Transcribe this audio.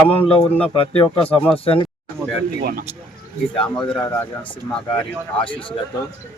గ్రామంలో ఉన్న ప్రతి ఒక్క సమస్యని అభ్యర్థి ఈ దామోదర రాజనరసింహ గారి ఆశీస్సులతో.